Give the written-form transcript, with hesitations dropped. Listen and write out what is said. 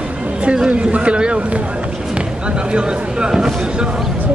Sí, que lo voy a buscar.